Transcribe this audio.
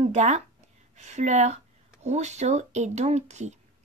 Linda, Fleur, Rousseau et Donkey.